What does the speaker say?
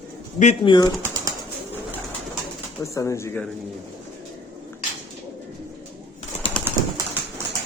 Bitmiyor. O senin ciğerini yiyeyim.